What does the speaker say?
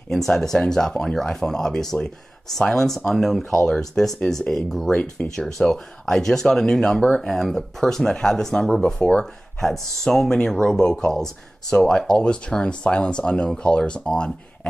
Inside the settings app on your iPhone, obviously. Silence unknown callers. This is a great feature. So I just got a new number, and the person that had this number before had so many robocalls. So I always turn silence unknown callers on.